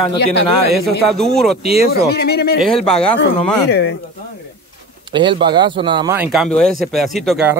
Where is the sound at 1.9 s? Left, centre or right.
Left.